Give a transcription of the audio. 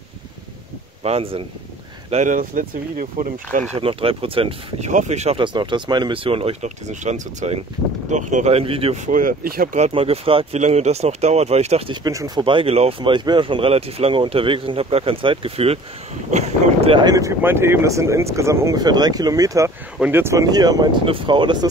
Wahnsinn. Leider das letzte Video vor dem Strand. Ich habe noch 3%. Ich hoffe, ich schaffe das noch. Das ist meine Mission, euch noch diesen Strand zu zeigen. Doch noch ein Video vorher. Ich habe gerade mal gefragt, wie lange das noch dauert, weil ich dachte, ich bin schon vorbeigelaufen, weil ich bin ja schon relativ lange unterwegs und habe gar kein Zeitgefühl. Und der eine Typ meinte eben, das sind insgesamt ungefähr 3 Kilometer. Und jetzt von hier meinte eine Frau, dass das